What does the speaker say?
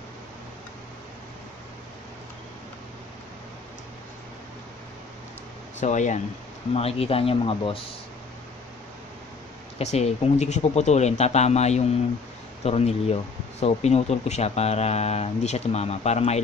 So ayan, makikita niyo mga boss. Kasi kung hindi ko siya puputulin, tatama yung tornilyo. So pinutol ko siya para hindi siya tumama, para.